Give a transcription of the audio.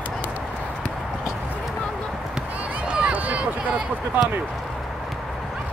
Za szybko się teraz pozbywamy już.